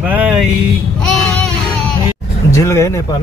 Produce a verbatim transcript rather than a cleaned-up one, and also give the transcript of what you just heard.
Bye. झिल गए नेपाल।